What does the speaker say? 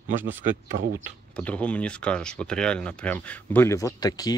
Можно сказать, пруд. По-другому не скажешь. Вот реально прям были вот такие.